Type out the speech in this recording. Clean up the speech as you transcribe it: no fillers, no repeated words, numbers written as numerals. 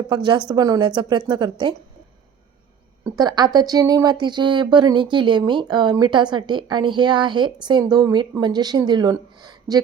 स्वयंपाक जास्त बनवण्याचा प्रयत्न करते. तर आता चिनी मातीची भरणी केली आहे मी मिठासाठी आणि हे आहे सेंधव मीठ म्हणजे शिंदी लोण जे.